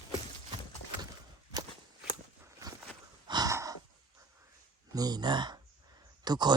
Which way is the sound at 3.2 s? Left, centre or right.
Centre.